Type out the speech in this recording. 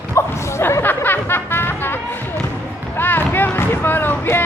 Tak, wiem, że się bolą, wiem.